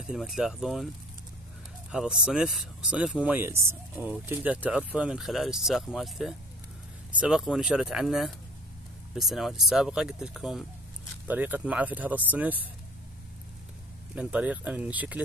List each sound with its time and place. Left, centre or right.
0.0 s speech: centre
1.9 s speech: centre
14.1 s speech: centre